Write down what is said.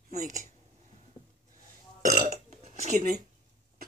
Like, excuse me.